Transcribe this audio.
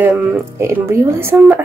In realism.